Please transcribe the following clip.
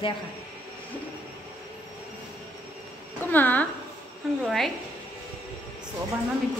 Zau kha. Kumna, hang rui. So ban mamei pu